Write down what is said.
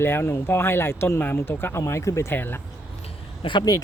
แล้วหลวงพ่อให้ลายต้นมามึงโตก็เอาไม้ขึ้นไปแทนละ นะครับนี่